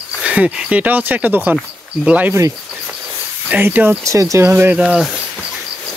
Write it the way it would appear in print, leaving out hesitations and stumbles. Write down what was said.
এটা হচ্ছে একটা দোকান, লাইব্রেরি। এইটা হচ্ছে যেভাবে এটা।